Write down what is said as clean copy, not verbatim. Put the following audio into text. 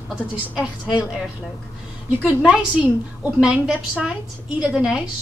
Want het is echt heel erg leuk. Je kunt mij zien op mijn website, Ida de Nijs.